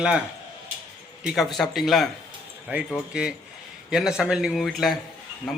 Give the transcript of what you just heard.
Tea coffee சாப்பிட்டீங்களா? Right, okay. என்ன சமையல் நீங்கள் உங்கள் வீட்டில்? நம்ம